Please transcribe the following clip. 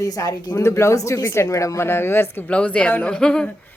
ఈ సారీకి. ముందు బ్లౌజ్ చూపించండి మేడం, మన వ్యూవర్స్ కి బ్లౌజ్.